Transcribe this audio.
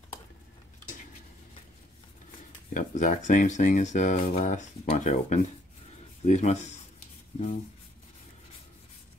Yep, exact same thing as the last bunch I opened. So these must, no.